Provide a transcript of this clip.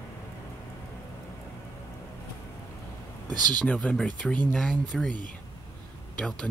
This is November 393, Delta.